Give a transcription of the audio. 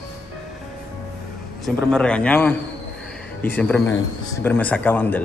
Siempre me regañaban y siempre me sacaban del